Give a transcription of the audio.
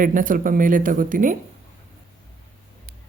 ಬ್ರೆಡ್ನ ಸ್ವಲ್ಪ ಮೇಲೆ ತಗೋತೀನಿ.